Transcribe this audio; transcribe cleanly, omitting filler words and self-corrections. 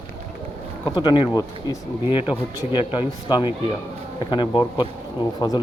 কতটা নির্বোধ। বিয়েটা হচ্ছে কি একটা ইসলামিক ইয়া, এখানে বরকত ও ফজল।